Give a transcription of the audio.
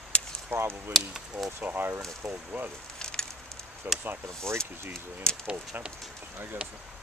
Probably also higher in the cold weather. So it's not going to break as easily in the cold temperatures. I guess so.